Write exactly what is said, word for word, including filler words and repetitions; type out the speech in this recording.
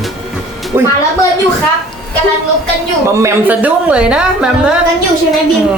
อุ้ย ปาระเบิดอยู่ครับกำลังลุกกันอยู่ มอมแมมสะดุ้งเลยนะแมมนะ กันอยู่ใช่ไหมบิม